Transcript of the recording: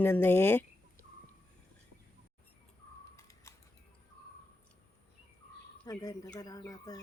എന്നേ. എന്താ എന്റെ തല കാണാത്ത?